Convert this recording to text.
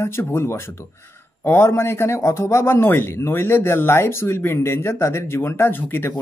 হচ্ছে ভুলবশত, অর মানে এখানে অথবা বা নইলে, নইলে their lives will be in danger, তাদের জীবনটা ঝুঁকিতে।